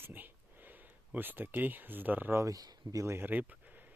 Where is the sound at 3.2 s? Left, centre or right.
Right.